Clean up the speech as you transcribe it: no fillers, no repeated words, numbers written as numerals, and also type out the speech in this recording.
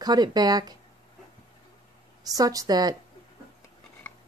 Cut it back such that